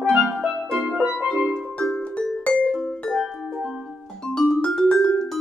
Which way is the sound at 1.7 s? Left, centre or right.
Centre.